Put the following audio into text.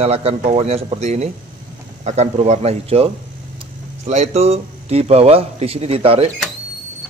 Nyalakan powernya seperti ini, akan berwarna hijau. Setelah itu di bawah di sini ditarik.